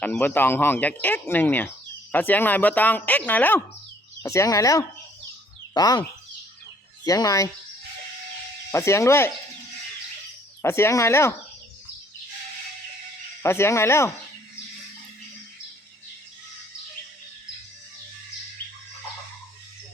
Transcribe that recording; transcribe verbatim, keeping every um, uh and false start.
กันบัวตองห้องจักเอ็กหนึ่งเนี่ยขอเสียงหน่อยบัวตองเอ็กหน่อยแล้ว ขอเสียงหน่อยแล้ว ตอง เสียงหน่อย ขอเสียงด้วย ขอเสียงหน่อยเร็ว ขอเสียงหน่อยเร็ว